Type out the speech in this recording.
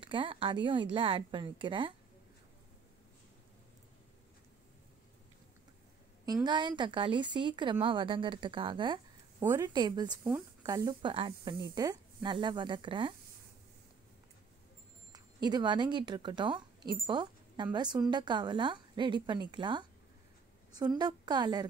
அதையும் இதில் ஆட் பண்ணிக்கிறேன். வெங்காயம் தக்காளி சீக்கிரமாக வதங்கிறதுக்காக 1 டேபிள் ஸ்பூன் கல்லுப்பு ஆட் பண்ணிவிட்டு நல்லா வதக்குறேன். இது வதங்கிட்டு இருக்கட்டும். இப்போது நம்ம சுண்டக்காவெல்லாம் ரெடி பண்ணிக்கலாம். சுண்டக்காயில்.